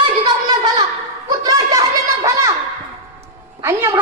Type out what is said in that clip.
जिजाऊंना झाला, पुत्र शहाजींना झाला आणि.